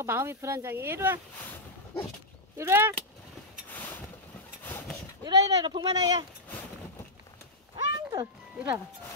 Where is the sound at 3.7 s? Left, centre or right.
Centre.